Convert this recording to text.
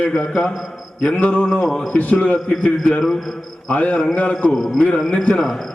కాక ఎందరోనో శిష్యులుగా తీర్చిదిద్దారు. ఆయా రంగాలకు మీరు అందించిన